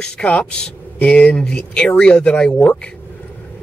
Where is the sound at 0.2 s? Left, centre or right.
Left.